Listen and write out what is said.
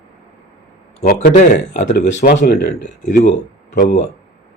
ఒక్కటే అతడి విశ్వాసం ఏంటంటే, ఇదిగో ప్రభువా,